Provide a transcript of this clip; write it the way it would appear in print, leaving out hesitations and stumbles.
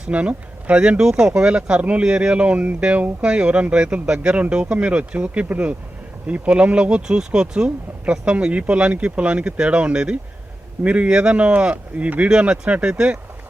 చేస్తున్నాను. ప్రజెంట్ ఒకవేళ కర్నూలు ఏరియాలో ఉండే ఊక ఎవరైనా రైతులు దగ్గర ఉంటే ఊక మీరు వచ్చి ఊక ఇప్పుడు ఈ పొలంలో చూసుకోవచ్చు. ప్రస్తుతం ఈ పొలానికి పొలానికి తేడా ఉండేది. మీరు ఏదైనా ఈ వీడియో నచ్చినట్టయితే.